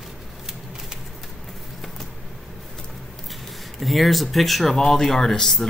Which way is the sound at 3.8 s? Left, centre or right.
Centre.